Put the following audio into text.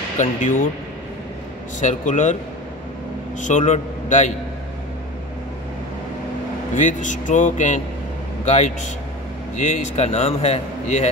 Conduit circular solid die with stroke and guides, ये इसका नाम है। ये है।